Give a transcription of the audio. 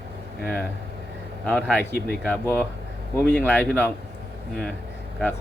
เอาถ่ายคลิปนี่ก็บ่มีหยังหลายพี่น้อง ก็